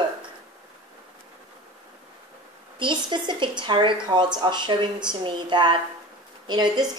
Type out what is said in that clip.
These specific tarot cards are showing to me that, you know, this